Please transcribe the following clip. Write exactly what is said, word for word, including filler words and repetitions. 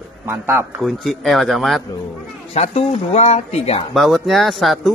Mantap. Kunci L, Camat. Satu, dua, tiga. Bautnya satu.